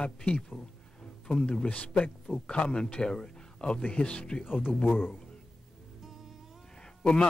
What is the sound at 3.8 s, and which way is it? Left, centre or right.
Speech, left.